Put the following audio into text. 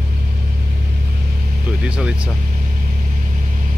Tu je dizalica.